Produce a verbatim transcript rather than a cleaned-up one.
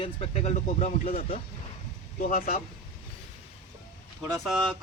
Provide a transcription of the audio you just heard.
Spectacle cobra म्हटलं जातं. तो हा साप थोडासा.